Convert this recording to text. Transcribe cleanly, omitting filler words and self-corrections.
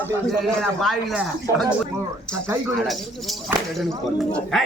பாவில கை கொடு.